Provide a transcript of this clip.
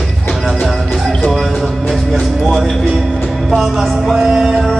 Coming out down the Beastie Toys. Up next we got some more hippie, followed by some.